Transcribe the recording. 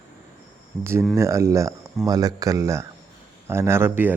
ജിന്ന് അല്ല, മലക്കല്ല, അനറബി.